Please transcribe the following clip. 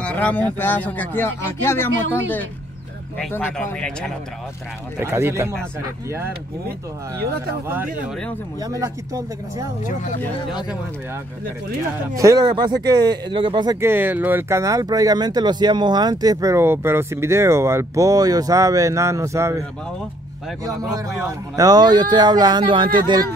Agarramos un pedazo que aquí había un montón de... Cuando vamos a ir a echar otra. Pescadita. Salimos a caretear juntos, a y yo la tengo escondida. Ya me las quitó el desgraciado. Ya no hacemos eso ya. Sí, lo que pasa es que lo del canal prácticamente lo hacíamos antes, pero sin video. Al pollo sabe, nano sabe. No, yo estoy hablando antes del